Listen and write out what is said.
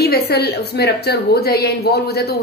Vessel उसमें rupture हो जाए या इन्वॉल्व हो जाए तो।